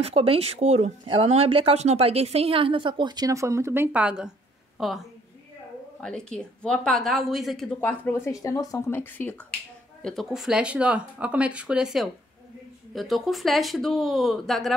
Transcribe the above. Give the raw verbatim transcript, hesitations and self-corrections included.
Ficou bem escuro. Ela não é blackout não. Paguei cem reais nessa cortina, foi muito bem paga. Ó. Olha aqui. Vou apagar a luz aqui do quarto pra vocês terem noção como é que fica. Eu tô com o flash, ó. Ó como é que escureceu. Eu tô com o flash do, da gravação.